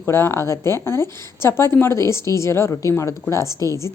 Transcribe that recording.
ಕೂಡ ಆಗುತ್ತೆ. ಅಂದರೆ ಚಪಾತಿ ಮಾಡೋದು ಎಷ್ಟು ಈಸಿ ಅಲ್ಲ, ರೊಟ್ಟಿ ಮಾಡೋದು ಕೂಡ ಅಷ್ಟೇ ಈಸಿ.